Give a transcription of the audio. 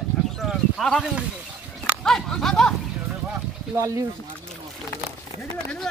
ললি।